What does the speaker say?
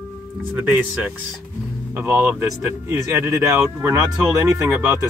It's the basics of all of this that is edited out. We're not told anything about this.